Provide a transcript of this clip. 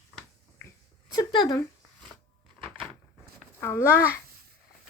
Tıkladım. Allah.